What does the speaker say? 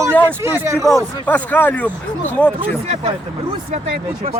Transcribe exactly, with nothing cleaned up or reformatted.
Слов'янською співав, пасхалію, хлопче. Русь свята, Русь святая тут.